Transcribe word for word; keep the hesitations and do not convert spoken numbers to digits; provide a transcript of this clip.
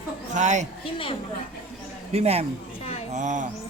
ใคร พี่แหม่มค่ะ พี่แหมม ใช่ อ๋อ